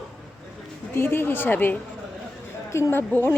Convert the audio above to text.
দিদি হিসাবে কিংবা বোন।